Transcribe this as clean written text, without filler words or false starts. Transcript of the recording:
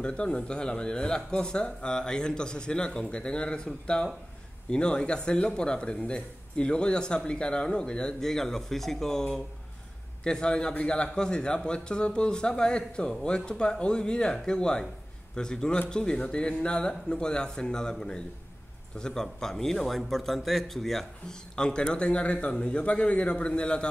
Retorno. Entonces la mayoría de las cosas, hay gente obsesionada con que tenga resultados y no, hay que hacerlo por aprender. Y luego ya se aplicará o no, que ya llegan los físicos que saben aplicar las cosas y dicen, ah, pues esto se puede usar para esto, o esto para... Uy, mira, qué guay. Pero si tú no estudias y no tienes nada, no puedes hacer nada con ello. Entonces, para mí lo más importante es estudiar, aunque no tenga retorno. ¿Y yo para qué me quiero aprender la tabla?